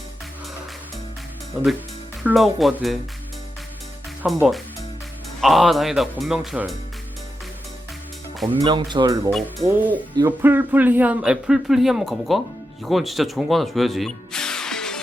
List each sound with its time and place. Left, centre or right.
1.5 s speech: centre
4.2 s speech: centre
8.5 s speech: centre
9.3 s a man's voice: centre